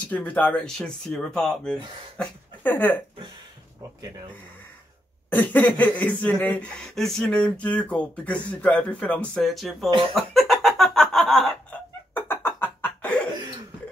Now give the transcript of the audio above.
To give me directions to your apartment. Fucking hell, man. Is your name Google? Because you've got everything I'm searching for.